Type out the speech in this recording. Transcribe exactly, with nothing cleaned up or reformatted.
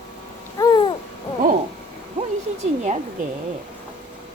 어, 어, 희진이야, 그게.